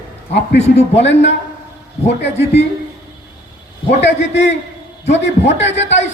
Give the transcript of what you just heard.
আপনি শুধু বলেন না ভোটে জিতি, ভোটে জিতি, যদি ভোটে জেতাই।